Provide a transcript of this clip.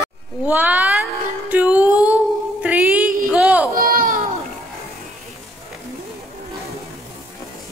1, 2, 3, go.